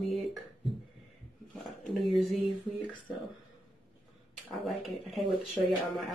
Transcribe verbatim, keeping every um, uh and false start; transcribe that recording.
Wig, my New Year's Eve wig, so I like it. I can't wait to show y'all my